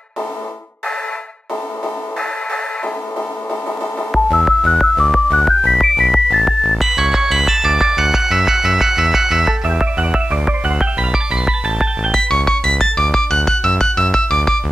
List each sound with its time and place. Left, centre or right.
4.1 s music: centre
12.1 s music: centre